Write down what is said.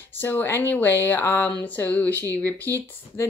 So anyway, so she repeats the